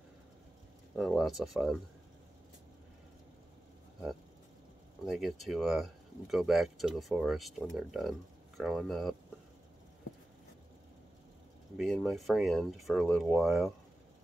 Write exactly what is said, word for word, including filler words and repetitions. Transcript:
Uh, lots of fun. Uh, they get to uh, go back to the forest when they're done growing up. Being my friend for a little while.